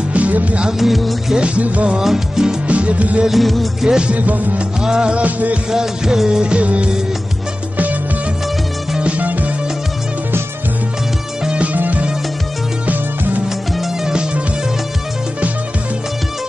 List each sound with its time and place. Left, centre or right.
0.1 s music: right
0.7 s music: centre
1.3 s music: right
2.0 s music of bollywood: centre
2.7 s music: right
3.3 s music: centre
3.8 s music of bollywood: centre
4.1 s music: right
4.8 s music: centre
5.1 s music: right
5.7 s music of bollywood: centre; by 6.9 s right
9.0 s music: right
11.6 s music: right
14.0 s music: right